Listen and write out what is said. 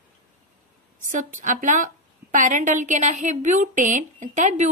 आपला parent alkane आहे butane, त्या.